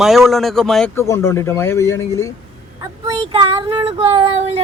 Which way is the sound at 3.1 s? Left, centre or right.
Centre.